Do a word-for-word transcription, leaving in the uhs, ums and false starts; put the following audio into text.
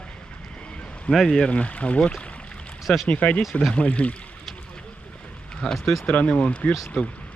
Наверное. А вот. Саш, не ходи сюда, малюй. А с той стороны вон пирс.